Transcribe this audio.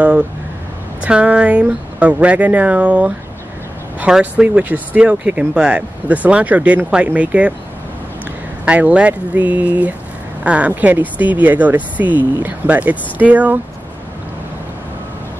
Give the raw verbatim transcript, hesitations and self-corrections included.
Thyme, oregano, parsley, which is still kicking butt. The cilantro didn't quite make it. I let the um, candy stevia go to seed, but it's still